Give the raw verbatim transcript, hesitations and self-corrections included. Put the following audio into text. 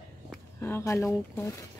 Nakakalungkot.